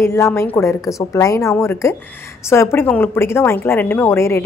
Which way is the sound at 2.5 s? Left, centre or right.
Left.